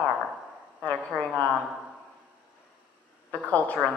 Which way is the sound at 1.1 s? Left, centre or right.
Centre.